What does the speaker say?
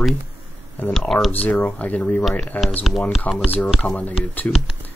And then r of 0 I can rewrite as 1 comma 0 comma negative 2.